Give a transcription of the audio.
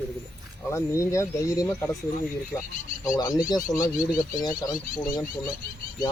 இருக்குது. ஆனால் நீங்கள் தைரியமாக கடைசி வரைக்கும் இங்கே இருக்கலாம். அவங்கள அன்றைக்கே சொன்னால் வீடு கட்டுங்க, கரண்ட் போடுங்கன்னு சொன்னேன்.